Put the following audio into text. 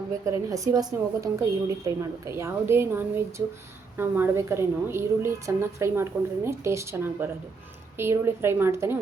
ಮಾಡ್ಬೇಕಾದ್ರೆ ಹಸಿ ವಾಸನೆ ಹೋಗೋ ತನಕ ಈರುಳ್ಳಿ ಫ್ರೈ ಮಾಡ್ಬೇಕು. ಯಾವುದೇ ನಾನ್ ವೆಜ್ಜು ನಾವು ಮಾಡ್ಬೇಕಾದ್ರೂ ಈರುಳ್ಳಿ ಚೆನ್ನಾಗಿ ಫ್ರೈ ಮಾಡ್ಕೊಂಡ್ರೇ ಟೇಸ್ಟ್ ಚೆನ್ನಾಗಿ ಬರೋದು. ಈರುಳ್ಳಿ ಫ್ರೈ ಮಾಡ್ತಾನೆ.